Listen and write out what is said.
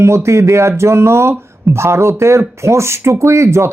অনুমতি দেওয়ার জন্য ভারতের ফোঁসটুকুই।